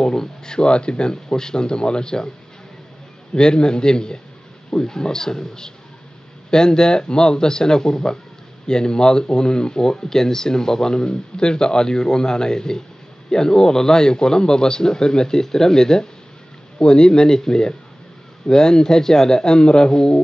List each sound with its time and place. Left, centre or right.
0.0 s speech: centre
3.3 s speech: centre